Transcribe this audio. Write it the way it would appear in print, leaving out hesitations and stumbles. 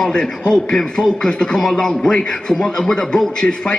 Hoping, focused to come a long way from wanting with the roaches, fight.